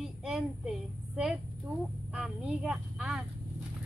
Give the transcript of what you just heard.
Siguiente, ser tu amiga A.